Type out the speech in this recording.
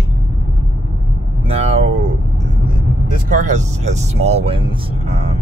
Now, this car has small wins.